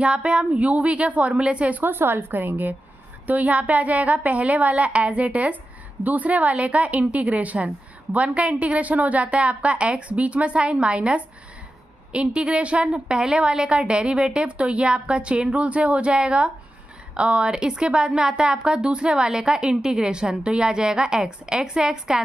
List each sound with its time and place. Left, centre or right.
0.0 s a woman's voice: right
1.8 s a woman's voice: right; by 22.2 s centre